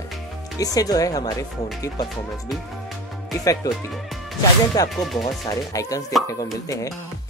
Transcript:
इससे जो है हमारे फ़ोन की परफॉर्मेंस भी इफेक्ट होती है। चार्जर पे आपको बहुत सारे आइकन्स देखने को मिलते हैं।